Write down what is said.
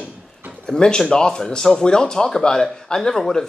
Mentioned often. So if we don't talk about it, I never would have.